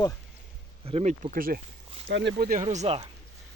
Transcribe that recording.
Гримить, покажи. Та не буде гроза.